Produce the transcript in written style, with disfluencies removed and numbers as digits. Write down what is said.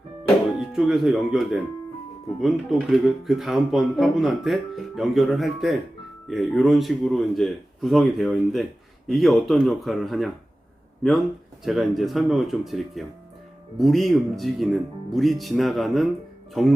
이쪽에서 연결된 부분 또 그리고 그 다음번 화분한테 연결을 할 때 이런 식으로 이제 구성이 되어 있는데, 이게 어떤 역할을 하냐면 제가 이제 설명을 좀 드릴게요. 물이 움직이는, 물이 지나가는 경로.